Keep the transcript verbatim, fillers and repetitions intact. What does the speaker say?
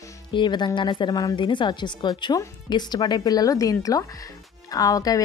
ఏ విధంగానే సరే మనం దీన్ని సర్వ్ చేసుకోవచ్చు. ఇష్టపడే పిల్లలు దీంట్లో ఆవకాయ.